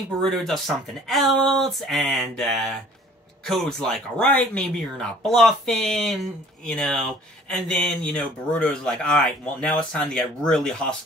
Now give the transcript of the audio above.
Boruto does something else, and Code's like, alright, maybe you're not bluffing, you know. And then, you know, Boruto's like, alright, well, now it's time to get really hostile.